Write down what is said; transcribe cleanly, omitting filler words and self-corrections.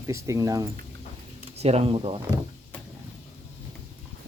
Testing ng sirang motor.